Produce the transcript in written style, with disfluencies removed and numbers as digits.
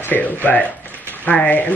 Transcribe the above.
Too, but I am